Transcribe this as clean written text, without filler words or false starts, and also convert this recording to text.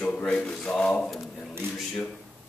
Show great resolve and leadership.